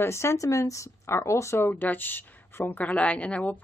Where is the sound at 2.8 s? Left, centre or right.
Centre.